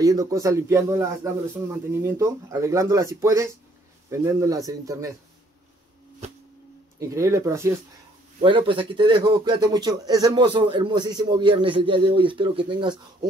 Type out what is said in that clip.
Trayendo cosas, limpiándolas, dándoles un mantenimiento, arreglándolas si puedes, vendiéndolas en internet. Increíble, pero así es. Bueno, pues aquí te dejo, cuídate mucho. Es hermoso, hermosísimo viernes el día de hoy. Espero que tengas un